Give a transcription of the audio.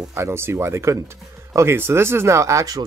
I don't see why they couldn't. Okay, so this is now actual